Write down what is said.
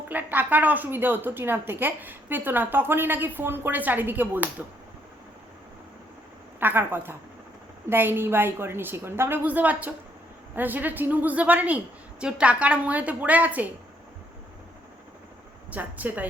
ফোকলার টাকার অসুবিধা হতো টিনার থেকে, পেতো না, তখনই নাকি ফোন করে চারিদিকে বলতো টাকার কথা, দেয়নি বা এই করেনি সে করেনি। তারপরে বুঝতে পারছো, আচ্ছা সেটা টিনু বুঝতে পারেনি যে ও টাকার মোহেতে পড়ে আছে, যাচ্ছে তাই।